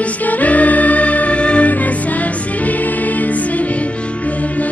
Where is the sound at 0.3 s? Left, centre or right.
Left.